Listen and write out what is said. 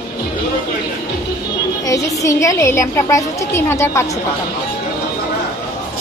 এই যে সিঙ্গেল এই ল্যাম্পটা প্রাইস হচ্ছে 3500 টাকা।